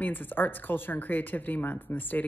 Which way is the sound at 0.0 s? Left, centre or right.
Left.